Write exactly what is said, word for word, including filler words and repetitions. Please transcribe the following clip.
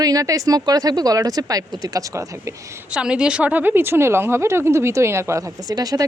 ইনারটা smoke করা থাকবে, গলাটা হচ্ছে পাইপ পুঁতির কাজ করা থাকবে। সামনে দিয়ে শর্ট হবে, পিছনে লং হবে। এটাও কিন্তু ভিতরে ইনার করা থাকতেছে। এটার সাথে।